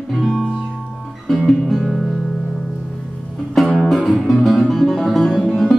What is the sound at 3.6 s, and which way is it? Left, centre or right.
Music, centre.